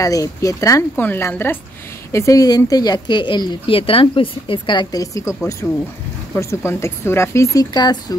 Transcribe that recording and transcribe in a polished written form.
De Pietran con Landras es evidente, ya que el Pietran pues es característico por su contextura física, su